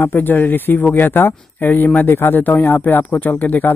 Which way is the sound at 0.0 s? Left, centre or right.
Left.